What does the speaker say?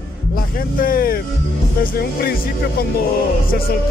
La gente desde un principio cuando se soltó.